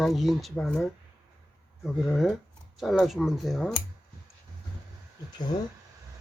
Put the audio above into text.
2인치 반을 여기를 잘라주면 돼요. 이렇게.